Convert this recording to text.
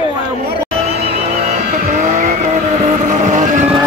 (no speech)